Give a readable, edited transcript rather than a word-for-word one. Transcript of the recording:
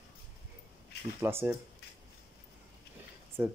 Un placer.